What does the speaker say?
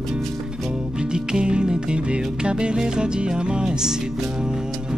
Pobre de quem não entendeu que a beleza de amar é se dar.